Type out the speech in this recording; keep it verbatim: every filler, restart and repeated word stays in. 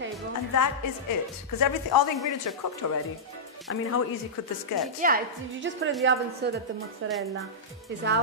And that is it, because everything, all the ingredients are cooked already. I mean, how easy could this get? Yeah, it's, you just put it in the oven so that the mozzarella is out.